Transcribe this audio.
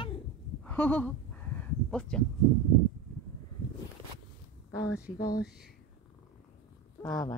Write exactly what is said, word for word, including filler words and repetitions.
ボスちゃん。ゴシゴシ。パパ。